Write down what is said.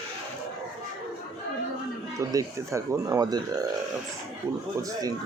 তো দেখতে থাকুন আমাদের ফুল প্রসেসিং।